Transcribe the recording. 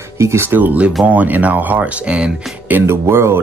He can still live on in our hearts and in the world.